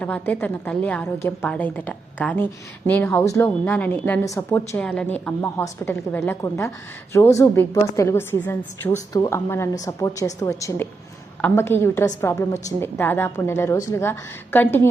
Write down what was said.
తర్వాతే తన తల్లి ఆరోగ్యం పాడైందట. కానీ నేను హౌస్లో ఉన్నానని నన్ను సపోర్ట్ చేయాలని అమ్మ హాస్పిటల్కి వెళ్లకుండా రోజు big boss Telugu seasons చూస్తూ అమ్మ నన్ను సపోర్ట్ చేస్తూ వచ్చింది. అమ్మకి యూట్రస్ ప్రాబ్లం వచ్చింది. దాదాపు నెల రోజులుగా కంటిన్యూ.